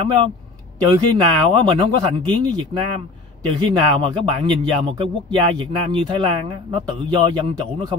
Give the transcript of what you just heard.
Phải không? Trừ khi nào á, mình không có thành kiến với Việt Nam, trừ khi nào mà các bạn nhìn vào một cái quốc gia Việt Nam như Thái Lan á, nó tự do dân chủ, nó không.